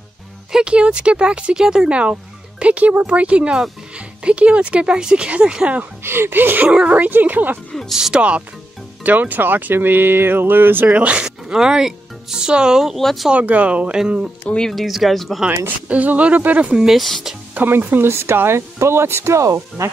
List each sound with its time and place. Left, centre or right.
0.5 s speech: centre
6.0 s a woman's voice: right
8.1 s speech: right
11.0 s speech: right
11.2 s speech: centre
12.9 s speech: centre
13.3 s speech: right
13.9 s speech: centre
14.6 s speech: centre
15.9 s speech: right
16.8 s speech: centre
17.6 s speech: right
17.9 s speech: right
19.3 s speech: right